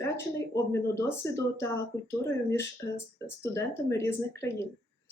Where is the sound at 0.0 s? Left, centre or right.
Centre.